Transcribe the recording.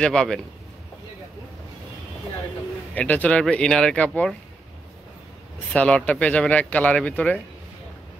পাবেন। এটা চলে আসবে ইনারের কাপড়, সালোয়ারটা পেয়ে যাবেন এক কালারের ভিতরে।